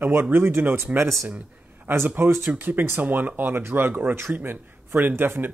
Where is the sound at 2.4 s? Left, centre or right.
Right.